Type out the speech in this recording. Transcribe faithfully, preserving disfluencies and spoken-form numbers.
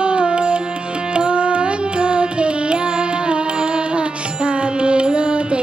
কণ্ঠ খেয়া নামিল।